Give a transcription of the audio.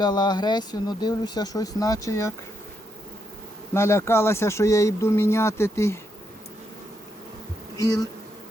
Агресію, ну дивлюся, щось наче як налякалася, що я її буду міняти. І.